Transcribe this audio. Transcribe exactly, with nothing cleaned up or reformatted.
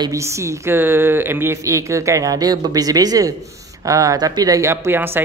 I B C ke M B F A ke kan, ha, dia berbeza-beza. Ha, tapi dari apa yang saya